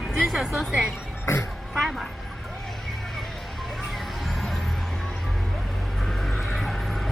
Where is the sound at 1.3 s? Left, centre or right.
Left.